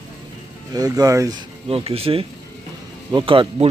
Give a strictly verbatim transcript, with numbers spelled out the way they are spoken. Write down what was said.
Hey guys, look, you see? Look at Bull.